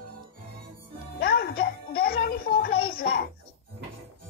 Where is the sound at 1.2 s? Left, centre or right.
Left.